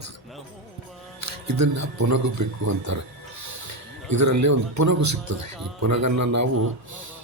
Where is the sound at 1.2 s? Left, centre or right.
Right.